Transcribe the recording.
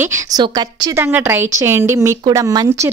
So ఖచ్చితంగా try చేయండి, మీకు కూడా మంచి.